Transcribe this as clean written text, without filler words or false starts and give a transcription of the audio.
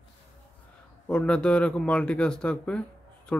ওড়নাতেও এরকম মাল্টি কাজ থাকবে। ছোট।